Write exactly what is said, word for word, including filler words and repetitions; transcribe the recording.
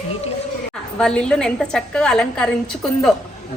వాళ్ళ ఇల్లుని ఎంత చక్కగా అలంకరించుకుందో.